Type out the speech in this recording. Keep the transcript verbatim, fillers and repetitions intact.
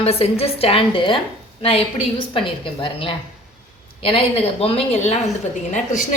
நம்ம செஞ்ச ஸ்டாண்டு நான் எப்படி யூஸ் பண்ணியிருக்கேன் பாருங்களேன். ஏன்னா இந்த பொம்மைங்க எல்லாம் வந்து பார்த்திங்கன்னா கிருஷ்ண.